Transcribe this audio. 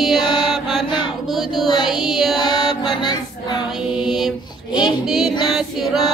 Iyyaka na'budu wa iyyaka nasta'in. Ihdinas.